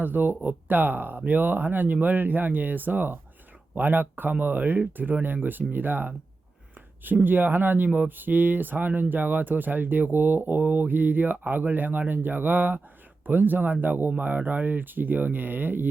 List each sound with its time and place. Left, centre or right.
0.0 s speech: right